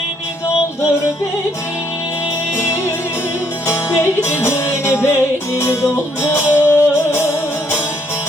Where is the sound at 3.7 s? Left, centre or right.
Left.